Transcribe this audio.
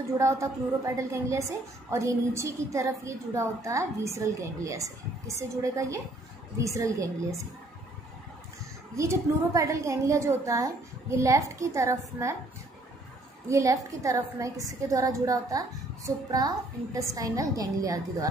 जुड़ा होता है प्लूरोपेडल गैंग्लिया से, और ये नीचे की तरफ ये जुड़ा होता है विसरल गैंग्लिया से। किससे जुड़ेगा ये? विसरल गैंग्लिया से। ये जो प्लूरोपेडल गैंग्लिया जो होता है ये लेफ्ट की तरफ में किसके द्वारा जुड़ा होता है? सुप्रा इंटेस्टाइनल गैंग्लिया के द्वारा।